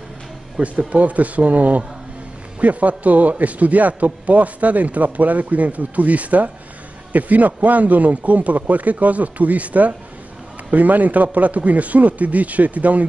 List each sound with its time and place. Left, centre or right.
0.6 s a man's voice: right